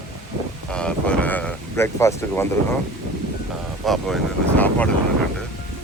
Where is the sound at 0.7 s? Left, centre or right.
Centre.